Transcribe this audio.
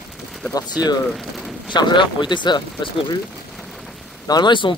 La partie chargeur pour éviter que ça fasse couru. Normalement, ils sont